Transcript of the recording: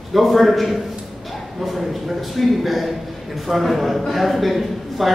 No furniture. No furniture, like a sleeping bag in front of a half-baked fire.